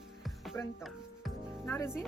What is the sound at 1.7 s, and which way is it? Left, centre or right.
Speech, centre.